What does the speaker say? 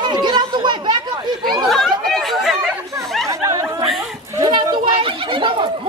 Get out the way. Back up, people. Get out the way.